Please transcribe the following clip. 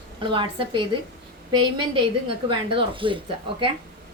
നിങ്ങൾ വാട്സപ്പ് ചെയ്ത് പേയ്മെൻറ്റ് ചെയ്ത് നിങ്ങൾക്ക് വേണ്ടത് ഉറപ്പ് വരുത്തുക. ഓക്കെ.